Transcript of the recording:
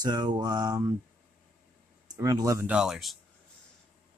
So, around $11.